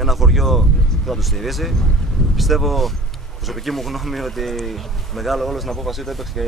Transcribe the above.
Ένα χωριό που θα τους στηρίζει. Πιστεύω, προσωπική μου γνώμη, ότι μεγάλο ρόλο στην απόφασή του έπαιξε και